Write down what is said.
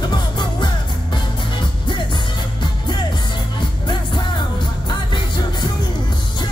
Come on, move round. Yes, yes. Last time, I need you to.